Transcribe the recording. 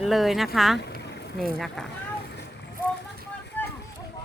เลยนะคะ นี่นะคะ